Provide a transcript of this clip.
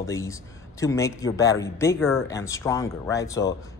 These to make your battery bigger and stronger, right? So